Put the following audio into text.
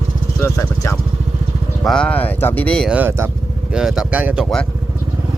เสื้อใส่ประจำ ไปจับดีๆเออจับ เออจับก้านกระจกไว้